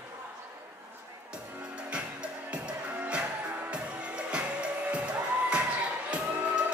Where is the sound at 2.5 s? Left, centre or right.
Centre.